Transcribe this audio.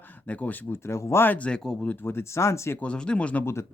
на якого всі будуть реагувати, за якого будуть вводити санкції, якого завжди можна буде.